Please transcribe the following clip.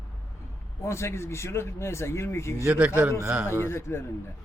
18 kişilik neyse 22 kişilik Yedeklerinde, ha, evet. Yedeklerinde.